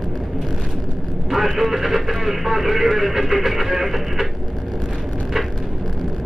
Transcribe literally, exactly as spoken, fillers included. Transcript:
H unu douăzeci și patru liber de.